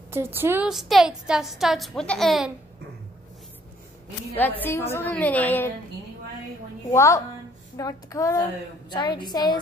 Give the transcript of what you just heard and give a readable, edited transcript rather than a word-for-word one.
The two states that starts with the N. Let's see who's eliminated. Anyway, when you Well, North Dakota. Sorry to say.